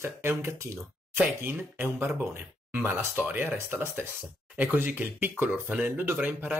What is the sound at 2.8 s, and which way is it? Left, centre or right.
A man's voice, right.